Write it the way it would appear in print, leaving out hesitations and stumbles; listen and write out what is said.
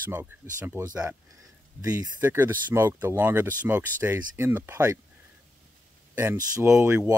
Smoke, as simple as that. The thicker the smoke, the longer the smoke stays in the pipe and slowly